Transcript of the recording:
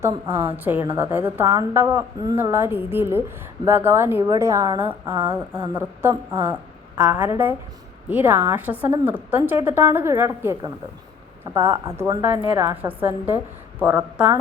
ചെയ്യണത്. അതായത് താണ്ഡവം എന്നുള്ള രീതിയിൽ ഭഗവാൻ ഇവിടെയാണ് നൃത്തം, ആരുടെ ഈ രാക്ഷസനെ നൃത്തം ചെയ്തിട്ടാണ് കീഴടക്കിയേക്കണത്. അപ്പോൾ അതുകൊണ്ട് തന്നെ രാക്ഷസന്റെ പുറത്താണ്.